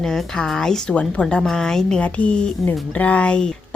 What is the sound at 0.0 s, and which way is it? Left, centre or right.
A woman's voice, centre.